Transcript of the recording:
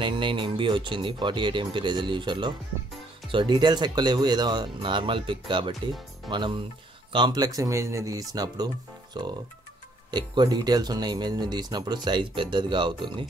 99 MB వచ్చింది 48 MB రెజల్యూషన్లో. So details ఎక్కువ లేవు, ఏదో నార్మల్ పిక్ కాబట్టి. మనం కాంప్లెక్స్ ఇమేజ్ని తీసినప్పుడు, సో ఎక్కువ డీటెయిల్స్ ఉన్న ఇమేజ్ని తీసినప్పుడు సైజ్ పెద్దదిగా అవుతుంది.